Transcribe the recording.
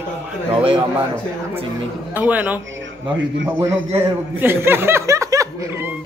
No beba, mano, sin mí. Es bueno. No, yo estoy más bueno que él.